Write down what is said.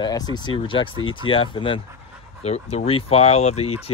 The SEC rejects the ETF, and then the refile of the